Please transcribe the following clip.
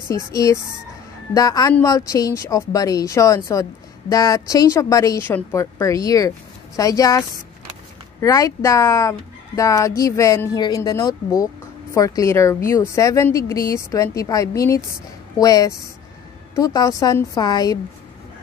Is the annual change of variation. So the change of variation per year. So I just write the given here in the notebook for clearer view. 7 degrees 25 minutes west, 2005.